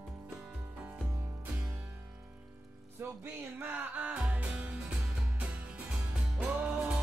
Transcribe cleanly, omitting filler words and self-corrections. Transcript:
So be in my eyes. Oh.